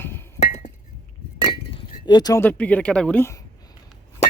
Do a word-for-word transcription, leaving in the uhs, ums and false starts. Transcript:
এই হচ্ছে আমাদের পিগের ক্যাটাগরি।